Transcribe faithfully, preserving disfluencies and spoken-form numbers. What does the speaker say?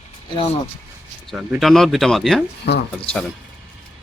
এটা নর। আচ্ছা, দুইটা নর দুইটা মাদি। হ্যাঁ। হ্যাঁ। আচ্ছা, ছাড়েন।